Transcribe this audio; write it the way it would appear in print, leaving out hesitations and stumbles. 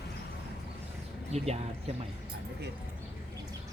อยุธยาเชียงใหม่ ต่างประเทศ